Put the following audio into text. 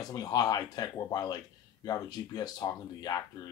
Something high tech whereby like you have a GPS talking to the actors.